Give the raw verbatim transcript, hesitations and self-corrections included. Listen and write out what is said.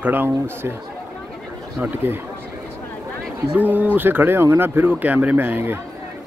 खड़ा हूँ उससे हट के, दूर से खड़े होंगे ना, फिर वो कैमरे में आएंगे।